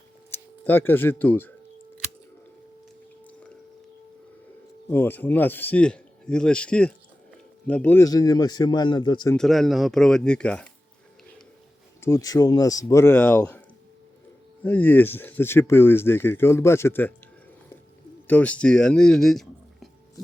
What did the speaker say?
Також і тут. От, у нас всі гілочки наближені максимально до центрального проводника. Тут що у нас бореал? Є, зачепились декілька. От бачите, товсті, а нижні.